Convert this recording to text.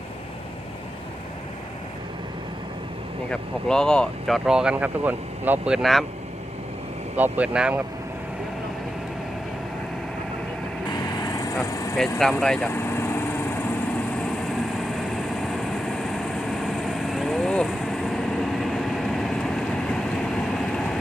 นี่ครับหกล้อก็จอดรอกันครับทุกคนรอเปิดน้ำ รอเปิดน้ำครับ อ่ะแกทำอะไรจ้ะ โอ้